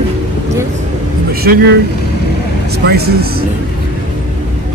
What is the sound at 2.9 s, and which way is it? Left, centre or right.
Speech, right.